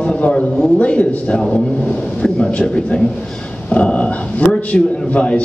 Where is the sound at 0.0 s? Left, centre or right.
Left.